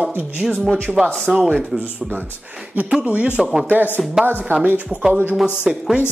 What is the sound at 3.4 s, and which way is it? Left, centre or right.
Speech, centre.